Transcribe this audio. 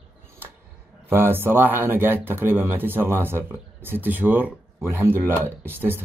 فالصراحة أنا قعدت تقريبا مع teacher ناصر 6 شهور، والحمد لله اجتزت.